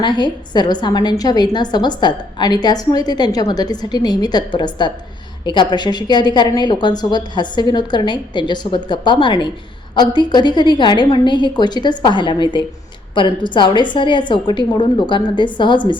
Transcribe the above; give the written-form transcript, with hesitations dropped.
आहे. सर्वसामान्यांच्या वेदना समजतात आणि त्याचमुळे ते त्यांच्या मदतीसाठी नेहमी तत्पर असतात. एका प्रशासकीय अधिकाऱ्याने लोकांसोबत हास्यविनोद करणे, त्यांच्यासोबत गप्पा मारणे, अगदी कधीकधी गाणे म्हणणे हे क्वचितच पाहायला मिळते. परंतु चावडे सर या चौकटी मोडून लोकांमध्ये सहज मिसळतात.